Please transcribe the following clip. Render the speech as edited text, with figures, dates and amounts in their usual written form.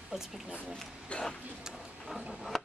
Let's pick another one.